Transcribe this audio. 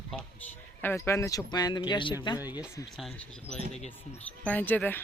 Parkmış. Evet, ben de çok beğendim gerçekten. Gelenler buraya gelsin, bir tane çocuklarıyla gelsinler. Bence de.